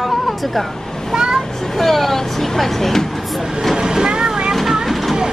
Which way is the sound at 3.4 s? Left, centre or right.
Centre.